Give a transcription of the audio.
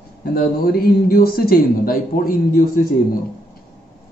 എന്താ ഒരു ഇൻഡ്യൂസ് ചെയ്യുന്നു, ഡൈപോൾ ഇൻഡ്യൂസ് ചെയ്യുന്നു.